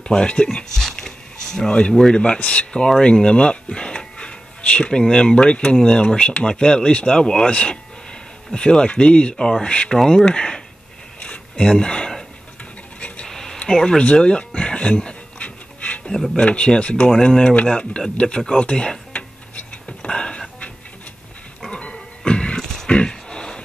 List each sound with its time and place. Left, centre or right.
0.1 s speech: left
0.9 s a sound: centre
1.7 s speech: left
9.9 s speech: centre
10.3 s speech: left
11.5 s a sound: centre
13.3 s a sound: centre
13.7 s speech: centre
14.0 s pant: left
16.3 s speech: left
19.9 s music: left
21.6 s dog: left
22.8 s a sound: left